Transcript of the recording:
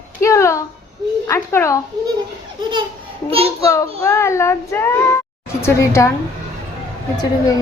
কি হলো? আট করো। উরে বাবা, লজ্জা। খিচুড়ি ডান, খিচুড়ি হয়ে।